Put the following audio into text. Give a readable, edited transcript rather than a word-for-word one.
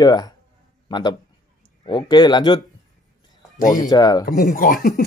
Ya, mantep. Oke, lanjut. Wah, jal. Kemungkon.